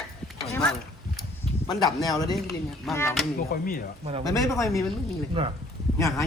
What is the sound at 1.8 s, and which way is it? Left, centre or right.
Speech, centre.